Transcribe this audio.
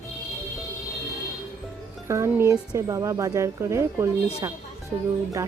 আর নিয়ে এসছে বাবা বাজার করে কলমি শাক, শুধু।